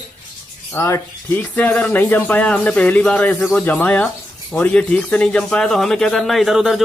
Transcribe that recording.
ठीक से अगर नहीं जम पाया, हमने पहली बार ऐसे को जमाया और ये ठीक से नहीं जम पाया, तो हमें क्या करना है, इधर उधर जो।